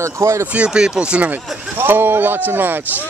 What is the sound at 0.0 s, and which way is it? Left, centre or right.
Speech, right.